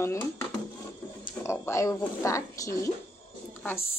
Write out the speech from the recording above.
Ó, aí eu vou botar aqui, assim.